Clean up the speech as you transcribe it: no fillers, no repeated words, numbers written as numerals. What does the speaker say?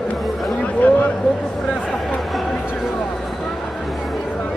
E vou procurar essa foto que tu me tirou lá.